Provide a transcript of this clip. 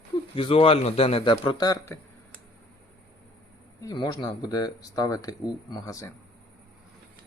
Тут візуально де-не-де протерти. І можна буде ставити у магазин.